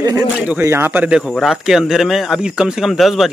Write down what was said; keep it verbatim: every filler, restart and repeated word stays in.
देखो यहाँ पर देखो रात के अंधेरे में अभी कम से कम दस बज।